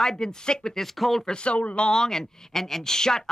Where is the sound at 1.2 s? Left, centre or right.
Left.